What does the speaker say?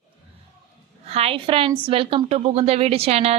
Hi friends, welcome to புகுந்த வீடு channel.